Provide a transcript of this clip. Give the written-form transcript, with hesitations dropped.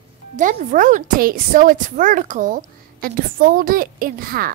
Then rotate so it's vertical and fold it in half.